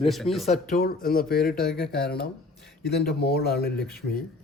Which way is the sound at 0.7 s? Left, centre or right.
Left.